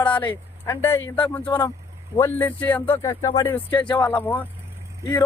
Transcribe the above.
పడాలి అంటే ఇంతకు ముందు మనం ఒళ్ళిచ్చి ఎంతో కష్టపడి ఉసుకేసే వాళ్ళము. ఈ.